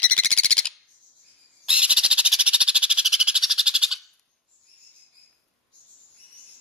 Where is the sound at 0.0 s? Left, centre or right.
Left.